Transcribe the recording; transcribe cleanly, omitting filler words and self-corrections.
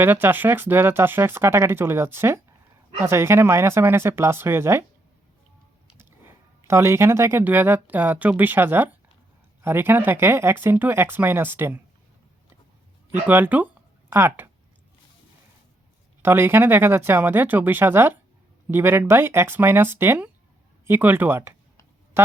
2400 x, 2400 x কাটাকাটি চলে যাচ্ছে। আচ্ছা, এখানে মাইনাসে মাইনাসে প্লাস হয়ে যায়। তাহলে এখানে থাকে 24,000, আর এখানে থাকে x into x minus 10 equal to 8। তাহলে এখানে দেখা যাচ্ছে আমাদের 24,000 divided by x minus 10 equal to 8।